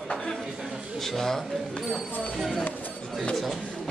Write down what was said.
שעה.